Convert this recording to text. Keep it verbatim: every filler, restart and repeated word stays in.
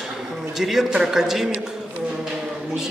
Директор, академик музея.